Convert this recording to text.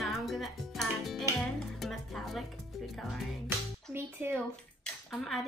Now I'm gonna add in metallic food coloring. Me too. I'm adding